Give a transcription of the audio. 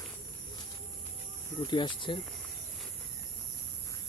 গুটি আসছে।